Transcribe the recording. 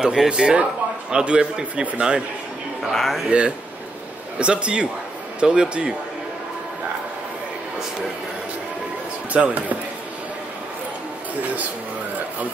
The whole set? I'll do everything for you for 9. For 9? Yeah. It's up to you. Totally up to you. Nah, that's good, man. I'm telling you. This one. I'm